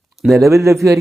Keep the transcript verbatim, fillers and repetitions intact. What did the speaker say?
നിലവിൽ ലഭ്യമായിരിക്കും.